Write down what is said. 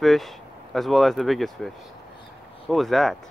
Fish as well as the biggest fish. What was that?